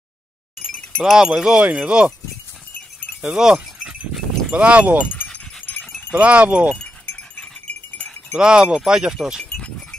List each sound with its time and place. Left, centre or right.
1.0 s speech: centre
1.6 s speech: right
3.2 s dog: centre
4.5 s speech: right
5.3 s dog: left
6.1 s speech: right
6.8 s sheep: left
8.3 s speech: centre
9.4 s goat: centre